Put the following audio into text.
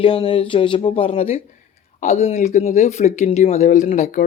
എന്ന് ചോദിച്ചപ്പോൾ പറഞ്ഞത് അത് നിൽക്കുന്നത് ഫ്ലിക്കിന്റെയും അതേപോലെ തന്നെ ഡെക്കോ.